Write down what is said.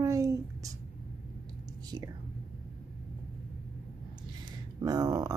Right here. Now,